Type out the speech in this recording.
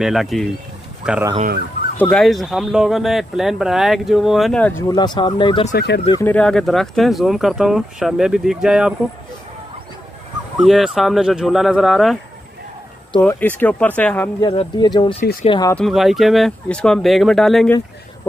मेला की कर रहा हूँ। तो गाइज हम लोगों ने प्लान बनाया है कि जो वो है ना झूला सामने, इधर से खैर देख नहीं रहे, आगे दरख्त है, जूम करता हूँ शायद मैं भी दिख जाए आपको। ये सामने जो झूला नज़र आ रहा है, तो इसके ऊपर से हम ये रद्दी है जो उनसी इसके हाथ में बाइक है, में इसको हम बैग में डालेंगे।